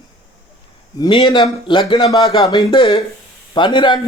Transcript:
மீனம் லக்னமாக அமைந்து 12.